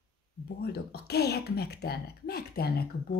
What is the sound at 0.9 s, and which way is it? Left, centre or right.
Speech, left.